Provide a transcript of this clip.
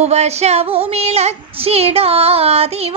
വശവുമിളച്ചിടാതി.